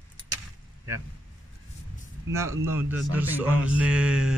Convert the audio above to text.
Yeah. No, there's only.